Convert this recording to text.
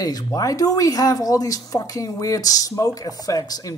Why do we have all these fucking weird smoke effects in